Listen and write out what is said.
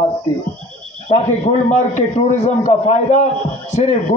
की, ताकि गुलमर्ग के टूरिज्म का फायदा सिर्फ।